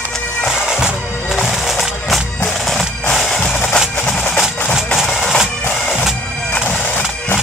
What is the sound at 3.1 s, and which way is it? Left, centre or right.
Music, centre.